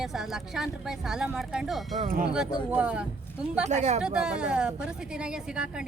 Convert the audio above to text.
ಲಕ್ಷಾಂತರ ರೂಪಾಯಿ ಸಾಲ ಮಾಡ್ಕೊಂಡು ಇವತ್ತು ತುಂಬಾ ಕಷ್ಟದ ಪರಿಸ್ಥಿತಿನಾಗೆ ಸಿಗಾಕೊಂಡು.